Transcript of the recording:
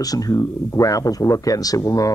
Person who grapples will look at it and say, well, no,